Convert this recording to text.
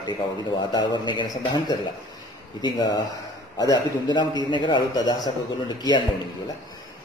රටේ පවතින වාතාවරණය ගැන සඳහන් කරලා. ඉතින් අද අපි තුන්දෙනාම තීරණය කරා අලුත් අදහසක් ඔයගොල්ලන්ට කියන්න ඕනේ කියලා.